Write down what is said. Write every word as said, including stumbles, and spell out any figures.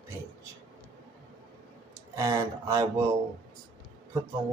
page. And I will put the